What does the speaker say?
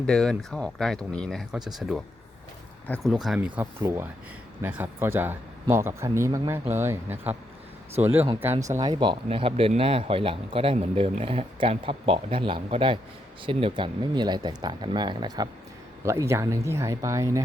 เดินเข้าออกได้ตรงนี้นะฮะก็จะสะดวก ถ้าคุณลูกค้ามีครอบครัวนะครับ ก็จะเหมาะกับคันนี้มาก ๆ เลยนะครับ ส่วนเรื่องของการสไลด์เบาะนะครับ เดินหน้าถอยหลังก็ได้เหมือนเดิมนะฮะการพับเบาะด้านหลังก็ได้เช่นเดียวกันไม่มีอะไรแตกต่างกันมากนะครับ และอีกอย่างหนึ่งที่หายไปนะ